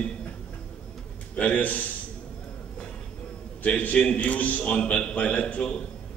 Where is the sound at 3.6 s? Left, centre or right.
Left.